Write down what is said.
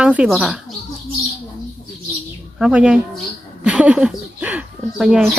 จั่งสิบ่ค่ะ เอาพ่อใหญ่ พ่อใหญ่